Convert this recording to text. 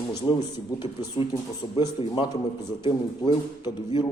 Можливості бути присутнім особисто і матиме позитивний вплив та довіру.